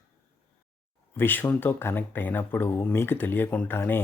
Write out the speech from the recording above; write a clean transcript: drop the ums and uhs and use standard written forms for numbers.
విశ్వంతో connect అయినప్పుడు మీకు తెలియకుండానే.